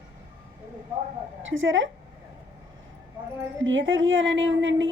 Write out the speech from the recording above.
చూసారా, గీత గీయాలనే ఉందండి.